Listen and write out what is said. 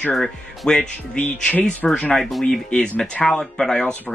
Which the Chase version, I believe, is metallic, but I also forgot.